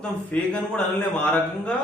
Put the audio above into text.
Fake అని కూడా అనలేము. ఆ రకంగా.